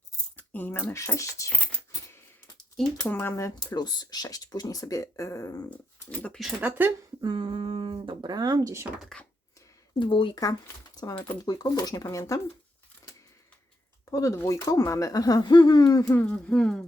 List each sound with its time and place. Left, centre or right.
0.3 s speech: left
0.9 s speech: left
3.1 s speech: left
3.7 s speech: left
5.6 s speech: centre
6.6 s speech: right
7.2 s speech: right
9.1 s speech: centre
10.0 s speech: left
11.1 s speech: left
11.4 s speech: left
14.0 s speech: left
16.1 s speech: centre
16.6 s speech: centre